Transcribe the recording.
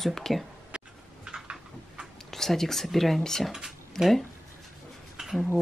Зубки. В садик собираемся, да?